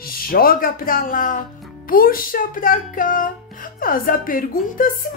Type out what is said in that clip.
Joga pra lá, puxa pra cá, mas a pergunta se